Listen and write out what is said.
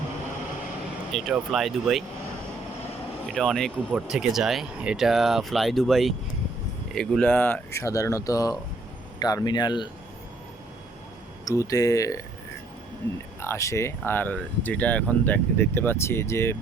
এটাও fly Dubai, এটা অনেক উপর থেকে যায়। এটা ফ্লাই দুবাই, এগুলা সাধারণত টার্মিনাল 2-তে আসে। আর যেটা এখন দেখতে পাচ্ছি যে।